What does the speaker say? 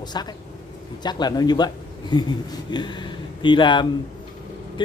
Sắc ấy, thì chắc là nó như vậy. Thì là cái.